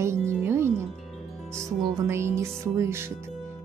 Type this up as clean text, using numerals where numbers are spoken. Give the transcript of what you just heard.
Вяйнемёйнен словно и не слышит.